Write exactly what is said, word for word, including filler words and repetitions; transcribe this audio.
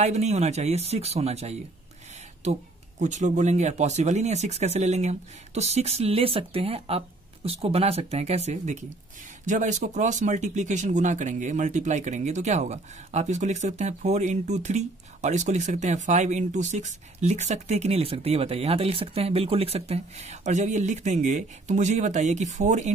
Five नहीं होना चाहिए, सिक्स होना चाहिए। तो कुछ लोग बोलेंगे यार पॉसिबल ही नहीं है, सिक्स कैसे ले लेंगे हम? तो सिक्स ले सकते हैं, आप उसको बना सकते हैं। कैसे, देखिए जब इसको क्रॉस मल्टीप्लीकेशन गुना करेंगे, मल्टीप्लाई करेंगे तो क्या होगा, आप इसको लिख सकते हैं four into three और इसको लिख सकते हैं five into six. लिख सकते हैं कि नहीं लिख सकते ये बताइए। यहां तक लिख सकते हैं, बिल्कुल लिख सकते हैं। और जब ये लिख देंगे तो मुझे ये बताइए कि फोर।